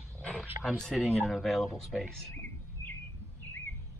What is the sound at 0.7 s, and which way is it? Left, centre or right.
Speech, centre.